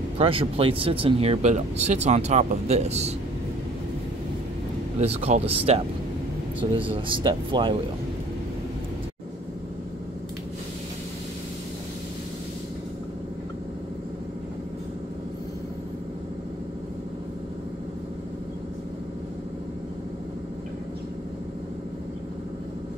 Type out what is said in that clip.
Pressure plate sits in here, but it sits on top of this. This is called a step. So this is a step flywheel.